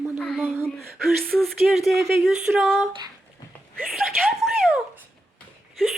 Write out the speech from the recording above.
Aman Allah'ım. Hırsız girdi eve Yusra. Yusra gel buraya.